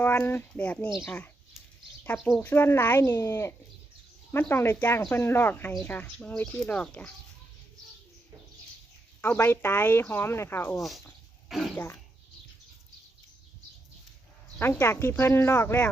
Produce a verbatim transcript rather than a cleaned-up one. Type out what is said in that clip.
อนแบบนี้ค่ะ ถ้าปลูกส่วนหลายนี่ มันต้องได้จ้างเพิ่นลอกให้ค่ะเบิ่งวิธีลอกจ้ะ เอาใบไตหอมนะคะออก จ้ะ หลังจากที่เพิ่นลอกแล้ว